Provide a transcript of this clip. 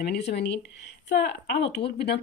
88. فعلى طول بدنا.